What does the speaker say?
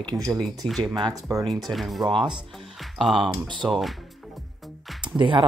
Usually TJMaxx, Burlington, and Ross. So they had